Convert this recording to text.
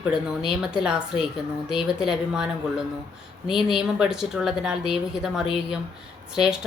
പ്പെടുന്നു, നിയമത്തിൽ ആശ്രയിക്കുന്നു, ദൈവത്തിൽ അഭിമാനം കൊള്ളുന്നു. നീ നിയമം പഠിച്ചിട്ടുള്ളതിനാൽ ദൈവഹിതം അറിയുകയും ശ്രേഷ്ഠ.